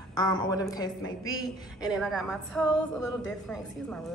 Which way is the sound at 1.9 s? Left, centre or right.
Centre.